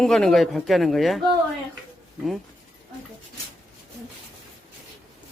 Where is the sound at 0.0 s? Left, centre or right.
Centre.